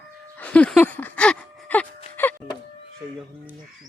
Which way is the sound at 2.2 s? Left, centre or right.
Centre.